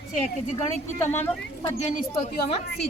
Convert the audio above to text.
છે કે જે ગણિતની તમામ અધ્યયન નિષ્પત્તિઓમાં.